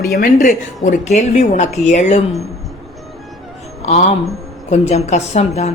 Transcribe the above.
முடியும் என்று ஒரு கேள்வி உனக்கு எழும். ஆம், கொஞ்சம் கஷ்டம்தான்.